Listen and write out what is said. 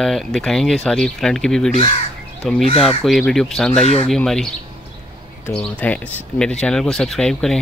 दिखाएंगे सारी फ्रंट की भी वीडियो। तो उम्मीद है आपको ये वीडियो पसंद आई होगी हमारी। तो मेरे चैनल को सब्सक्राइब करें।